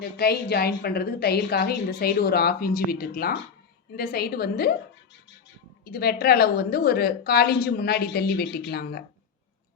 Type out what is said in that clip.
இந்த கை ஜாயின் பண்ணுறதுக்கு தையலுக்காக இந்த சைடு ஒரு 1/2 இன்ச்சு விட்டுக்கலாம். இந்த சைடு வந்து இது வெட்டுற அளவு வந்து ஒரு 1/4 இன்ச்சு முன்னாடி தள்ளி வெட்டிக்கலாங்க.